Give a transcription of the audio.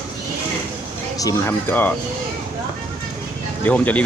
ชิมนะครับก็ เดี๋ยวผมจะรี